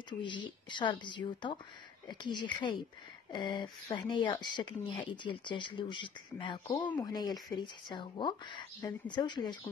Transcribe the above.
ويجي شارب زيوته، كيجي خايب. فهنايا الشكل النهائي ديال الدجاج اللي وجدت معكم، وهنايا الفريت حتى هو. ما تنساوش الا.